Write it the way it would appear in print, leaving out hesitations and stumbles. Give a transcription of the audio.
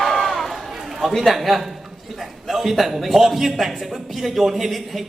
อ๋อพี่แต่งใช่ไหม พี่แต่งแล้ว พี่แต่งผมไม่ พอพี่แต่งเสร็จปุ๊บพี่จะโยนให้ลิศให้